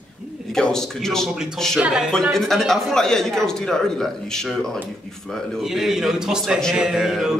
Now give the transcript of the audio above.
You girls can just You probably toss show. Yeah, like And I feel like, yeah, you girls do that already. Like you show, oh, you flirt a little bit. You know, toss their hair, you know,